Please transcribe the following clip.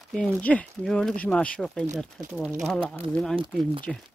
50 colik ji maşoqê derket, wellahil ezîm eyn 50.